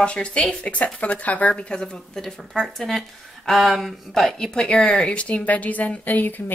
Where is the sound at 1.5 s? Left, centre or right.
Centre.